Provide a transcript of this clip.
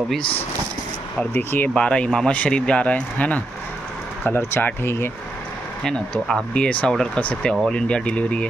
24। और देखिए 12 इमामा शरीफ जा रहा है, है ना। कलर चार्ट है ये, है ना। तो आप भी ऐसा ऑर्डर कर सकते हैं, all India delivery है।